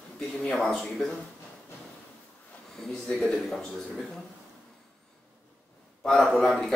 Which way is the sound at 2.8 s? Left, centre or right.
Centre.